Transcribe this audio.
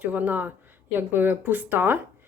Вона якби пуста.